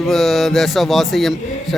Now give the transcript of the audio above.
ദേശവാസിയും.